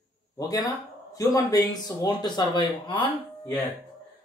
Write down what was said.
ఓకేనా? Human beings won't survive on earth.